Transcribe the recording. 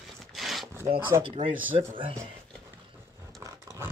No, it's not the greatest zipper.